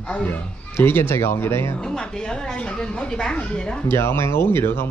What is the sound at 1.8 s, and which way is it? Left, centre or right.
A woman's voice, centre.